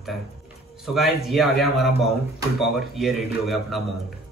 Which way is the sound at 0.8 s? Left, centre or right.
Centre.